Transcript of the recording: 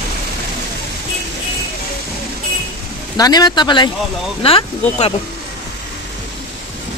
धन्यवाद तपाईँलाई। ल गएको अब।